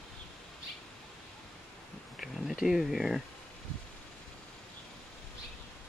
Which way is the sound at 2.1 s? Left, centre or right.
Centre.